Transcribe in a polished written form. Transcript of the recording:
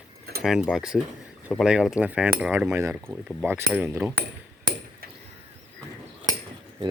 Fan box. So பழைய காலத்துலலாம் fan rod மாதிரி தான் இருக்கும். இப்போ பாக்ஸாகவே வந்துடும்.